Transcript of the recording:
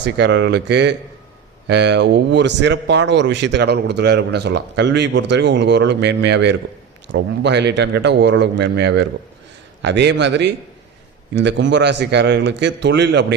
ராசிக்காரர்களுக்கு ஒவ்வொரு சிறப்பான ஒரு விஷயத்தை கடவுள் கொடுத்துட்டாரு அப்படின்னு சொல்லலாம். கல்வியை பொறுத்த வரைக்கும் உங்களுக்கு ஓரளவுக்கு மேன்மையாகவே இருக்கும். ரொம்ப ஹைலைட்டான்னு கேட்டால் ஓரளவுக்கு மேன்மையாகவே இருக்கும். அதே மாதிரி இந்த கும்பராசிக்காரர்களுக்கு தொழில் அப்படி.